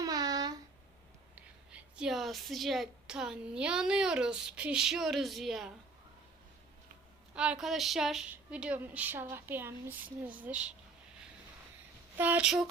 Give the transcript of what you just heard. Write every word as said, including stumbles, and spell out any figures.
Ama ya sıcaktan yanıyoruz, pişiyoruz ya. Arkadaşlar, videomu inşallah beğenmişsinizdir. Daha çok.